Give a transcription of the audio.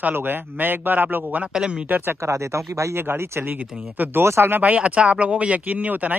साल हो गए। मैं एक बार आप लोगों को ना पहले मीटर चेक करा देता हूँ कि भाई ये गाड़ी चली कितनी है। तो 2 साल में भाई, अच्छा आप लोगों को यकीन नहीं होता ना।